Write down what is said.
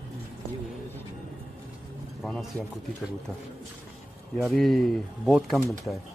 पुराना सियालकोटी कबूतर यार, ये बहुत कम मिलता है।